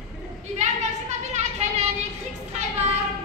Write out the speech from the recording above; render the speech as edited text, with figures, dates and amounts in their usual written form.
Wir werden euch immer wieder erkennen, ihr Kriegstreiber.